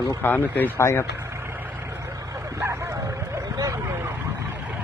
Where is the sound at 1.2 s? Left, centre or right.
Right.